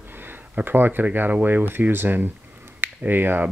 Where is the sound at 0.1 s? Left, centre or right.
Right.